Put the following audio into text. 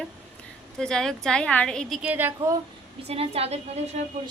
তো যাই হোক যাই। আর এইদিকে দেখো বিছানার চাদর ফাদর সব পরিষ্কার।